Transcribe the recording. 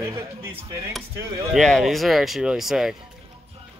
These fittings too. Yeah, these are actually really sick.